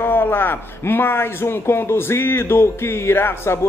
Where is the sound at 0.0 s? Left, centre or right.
Left.